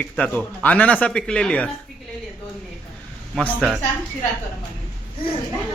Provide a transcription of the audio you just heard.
पिकता तो. अननसा पिकलेली आहे. अननस पिकलेली आहे दोन्ही एका. मस्त. मम्मी सांग शिरा कर म्हणून.